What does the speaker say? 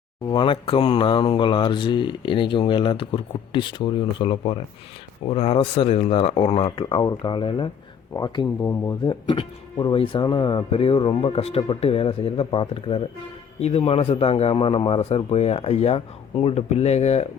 வணக்கம், நான் உங்கள் ஆர்ஜி. இன்றைக்கி உங்கள் எல்லாத்துக்கும் ஒரு குட்டி ஸ்டோரி ஒன்று சொல்ல போகிறேன். ஒரு அரசர் இருந்தாராம் ஒரு நாட்டில். அவர் காலையில் வாக்கிங் போகும்போது ஒரு வயசான பெரியவர் ரொம்ப கஷ்டப்பட்டு வேலை செய்கிறத பார்த்துருக்கிறாரு. இது மனசு தாங்காமல் நம்ம அரசர் போய், ஐயா உங்கள்கிட்ட பிள்ளைங்க.